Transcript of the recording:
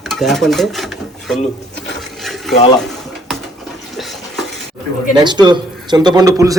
Tap అంటే సొల్లు అలా. నెక్స్ట్ చింతపండు పులుసు.